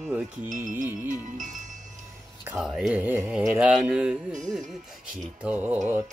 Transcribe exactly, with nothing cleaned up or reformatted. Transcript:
き帰らぬ人。